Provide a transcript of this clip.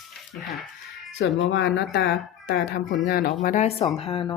นี่ค่ะ ส่วนเมื่อวานเนาะตาทำผลงานออกมาได้2ฮาน